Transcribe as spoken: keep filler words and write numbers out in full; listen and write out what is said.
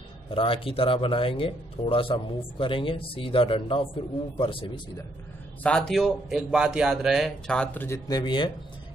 रा की तरह बनाएंगे, थोड़ा सा मूव करेंगे, सीधा डंडा और फिर ऊपर से भी सीधा। साथियों एक बात याद रहे, छात्र जितने भी हैं।